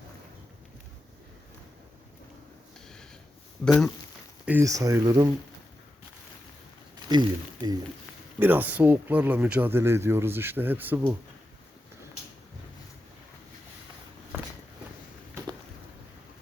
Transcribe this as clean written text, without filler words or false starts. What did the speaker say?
Ben iyi sayılırım. İyiyim, iyiyim. Biraz soğuklarla mücadele ediyoruz işte, hepsi bu.